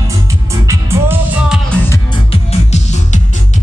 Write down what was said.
Oh, God.